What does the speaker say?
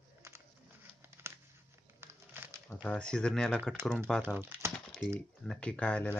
आता सीझरने याला कट करून पाहत आहोत की नक्की काय आलेलं.